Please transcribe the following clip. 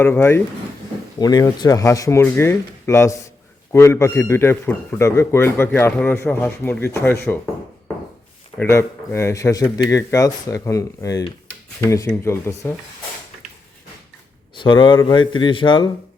ভাই উনি হচ্ছে হাঁস মুরগি প্লাস কোয়েল পাখি দুইটাই ফুটাবে। কোয়েল পাখি 1800, হাঁস মুরগি 600। এটা শেষের দিকে কাজ, এখন এই ফিনিশিং চলতেছে। সরোয়ার ভাই ত্রিশাল।